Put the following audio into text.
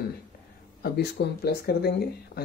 अब इसको हम प्लस कर देंगे।